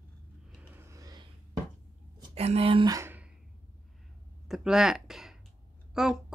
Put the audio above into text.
And then the black. Oh,